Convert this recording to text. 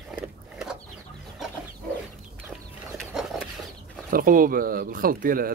تنقوموا بالخلط ديال.